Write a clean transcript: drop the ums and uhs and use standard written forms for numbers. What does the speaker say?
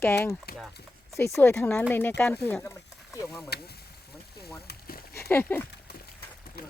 แกง จ้ะ สวยๆทั้งนั้นเลยเนี่ยก้านเผือก แล้วมันเกี่ยวมาเหมือนขี้ม้วนที่มัน